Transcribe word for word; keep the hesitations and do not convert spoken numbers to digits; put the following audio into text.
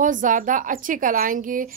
ज़्यादा अच्छे कलर आएंगे।